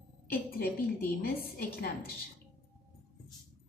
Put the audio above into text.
Ettirebildiğimiz eklemdir.